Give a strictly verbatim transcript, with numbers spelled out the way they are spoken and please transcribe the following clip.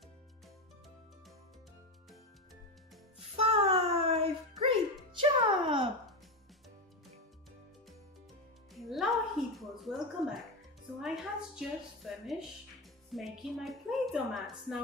Five. Great job! Hello, hippos, welcome back. So I have just finished making my Play-Doh mats. Now